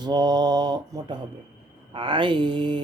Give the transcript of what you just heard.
মোটা হবে। আইন।